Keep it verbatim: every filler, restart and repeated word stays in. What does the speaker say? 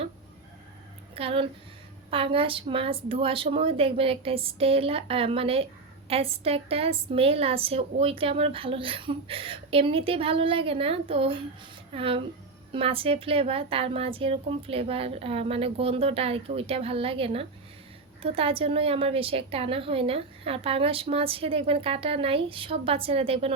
কারণ পাঙাশ মাছ ধোয়ার সময় দেখবেন একটা স্টেলা মানে এক্সট্রা একটা স্মেল আছে, ওইটা আমার ভালো এমনিতেই ভালো লাগে না। তো মাছের ফ্লেভার, তার মাঝে এরকম ফ্লেভার মানে গন্ধটা আর কি, ওইটা ভাল লাগে না। তো তার জন্যই আমার বেশি একটা আনা হয় না। আর পাঙাশ মাছে দেখবেন কাটা নাই, সব বাচ্চারা দেখবেন।